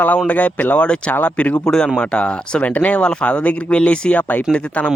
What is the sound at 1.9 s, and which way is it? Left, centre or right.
Speech, left.